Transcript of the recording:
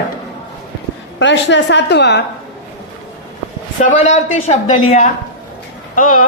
प्रश्न सातवा, समानार्थी शब्द लिहा. अ.